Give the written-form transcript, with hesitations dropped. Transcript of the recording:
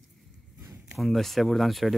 Onu da size buradan söyleyeyim.